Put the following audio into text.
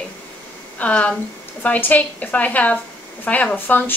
If I have a function.